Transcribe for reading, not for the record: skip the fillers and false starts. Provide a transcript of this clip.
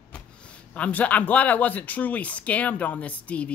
I'm glad I wasn't truly scammed on this DVD.